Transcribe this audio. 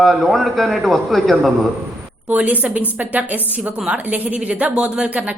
Loan എടുക്കാനായിട്ട് വസ്തു വയ്ക്കാൻ തന്നത്. Police sub inspector S Shivakumar ലഹരിവിരുദ്ധ ബോധവൽക്കരണ.